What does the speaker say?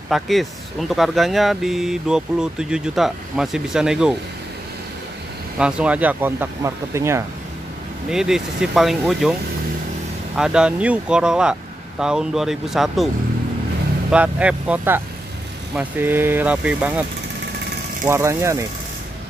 Takis untuk harganya di 27 juta, masih bisa nego. Langsung aja kontak marketingnya. Ini di sisi paling ujung ada New Corolla tahun 2001, plat F kota, masih rapi banget warnanya nih.